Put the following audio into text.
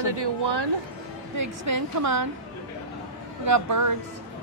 Gonna do one big spin. Come on. We got birds.